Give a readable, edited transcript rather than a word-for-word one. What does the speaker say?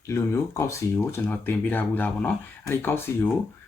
ဒီလိုမျိုးကောက်စီကိုကျွန်တော်တင်ပေးထားဘူးသားပေါ့နော်။အဲ့ဒီကောက်စီကို